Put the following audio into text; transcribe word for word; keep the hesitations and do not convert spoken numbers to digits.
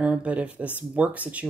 But if this work situation